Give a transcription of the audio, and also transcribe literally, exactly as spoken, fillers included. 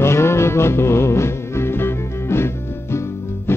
Dalolgatok.